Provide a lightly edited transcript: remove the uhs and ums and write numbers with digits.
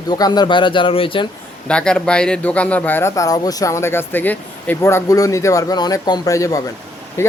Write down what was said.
দোকানদার ভাইরা যারা রয়েছেন, ঢাকার বাইরের দোকানদার ভাইরা, তারা অবশ্যই আমাদের কাছ থেকে এই প্রোডাক্টগুলো নিতে পারবেন, অনেক কম প্রাইজে পাবেন, ঠিক।